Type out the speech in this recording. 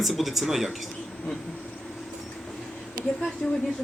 Це буде ціна якість. Яка сьогодні?